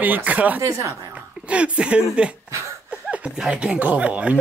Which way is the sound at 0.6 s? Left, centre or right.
Right.